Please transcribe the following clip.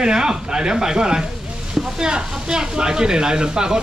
来啊，来200块来。来，进来来200块。